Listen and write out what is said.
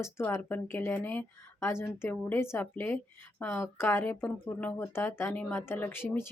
वस्तू अर्पण केल्याने अजून तेवढेच आपले कार्य पण पूर्ण होतात आणि माता लक्ष्मीची.